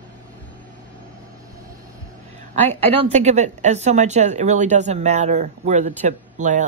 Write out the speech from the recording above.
I don't think of it as so much as it really doesn't matter where the tip